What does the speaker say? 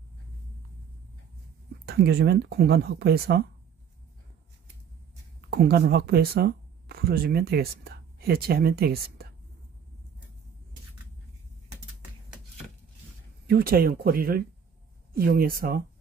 당겨주면 공간을 확보해서 풀어주면 되겠습니다. 해체하면 되겠습니다. U자형 고리를 이용해서.